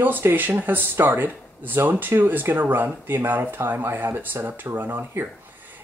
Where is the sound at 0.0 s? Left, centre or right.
Right.